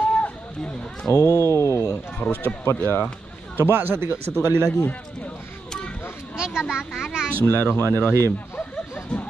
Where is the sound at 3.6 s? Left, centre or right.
Right.